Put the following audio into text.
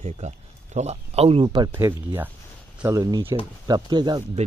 फेंका, थोड़ा और ऊपर फेंक दिया, चलो नीचे टपकेगा।